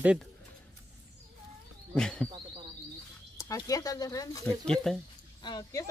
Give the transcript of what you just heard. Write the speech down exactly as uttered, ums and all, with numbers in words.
Aquí está el de René. Aquí está. Aquí está.